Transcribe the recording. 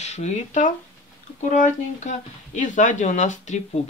Шито аккуратненько. И сзади у нас три пуговицы.